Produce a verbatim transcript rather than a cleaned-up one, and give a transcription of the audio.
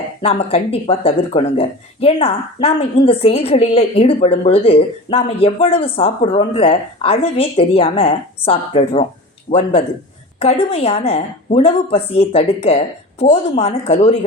நாம் கண்டிப்பாக தவிர்க்கணுங்க. ஏன்னா நாம் இந்த செயல்களில் ஈடுபடும் பொழுது நாம் எவ்வளவு சாப்பிட்றோன்ற அளவே தெரியாமல் சாப்பிட்டுடுறோம். ஒன்பது, கடுமையான உணவு பசியை தடுக்க போதுமான கலோரிகள்.